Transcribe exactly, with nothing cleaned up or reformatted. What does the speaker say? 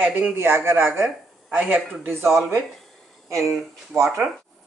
Adding the agar agar, I have to dissolve it in water.